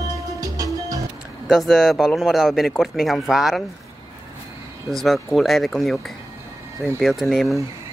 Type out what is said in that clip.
Dat is de ballon waar we binnenkort mee gaan varen. Dat is wel cool eigenlijk om die ook zo in beeld te nemen.